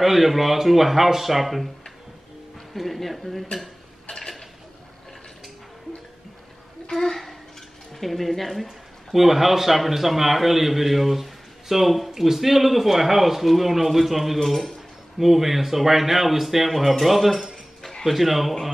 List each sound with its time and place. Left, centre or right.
0.0 s speech: centre
2.7 s speech: centre
6.9 s a child's voice: centre
7.9 s speech: centre
8.6 s speech: centre